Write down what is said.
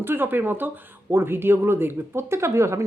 জপের মতো ওর ভিডিওগুলো দেখবে। প্রত্যেকটা ভিডিও আমি।